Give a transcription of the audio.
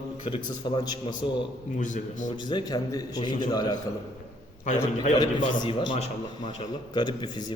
Kırıksız falan çıkması o Mucize biraz. Mucize, kendi şeyiyle de çok alakalı. Garip Hayvan gibi, hayvan gibi adam. bir fiziği var. Maşallah maşallah. Garip bir fiziği.